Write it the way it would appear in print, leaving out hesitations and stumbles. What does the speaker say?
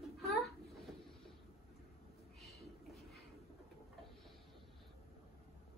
Huh?